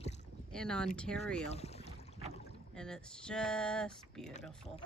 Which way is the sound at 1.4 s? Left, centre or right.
Centre.